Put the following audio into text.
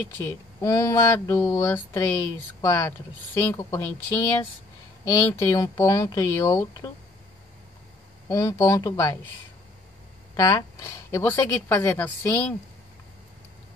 Repetir uma, duas, três, quatro, cinco correntinhas entre um ponto e outro, um ponto baixo, tá? Eu vou seguir fazendo assim.